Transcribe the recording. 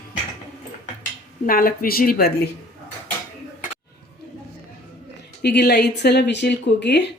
4 whistle ಬರಲಿ. ಈಗಿಲ್ಲ 5 ಸಲ ವಿಷಿಲ್ ಕೂಗಿ.